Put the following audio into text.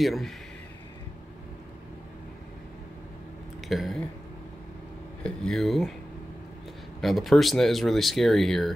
Get him. Okay. Hit you. Now the person that is really scary here.